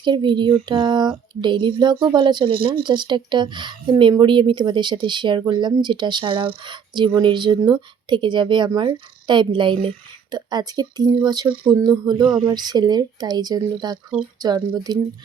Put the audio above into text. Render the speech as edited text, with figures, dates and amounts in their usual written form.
আজকের ভিডিওটা ডেইলি ভ্লগও বলা চলে না, জাস্ট একটা মেমোরি আমি তোমাদের সাথে শেয়ার করলাম, যেটা সারা জীবনের জন্য থেকে যাবে আমার টাইম লাইনে। তো আজকে 3 বছর পূর্ণ হলো আমার ছেলের, তাই জন্য দেখো জন্মদিন।